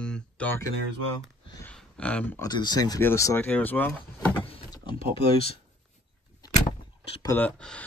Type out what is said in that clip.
Dark in here as well. I'll do the same for the other side here as well. Unpop those. Just pull it.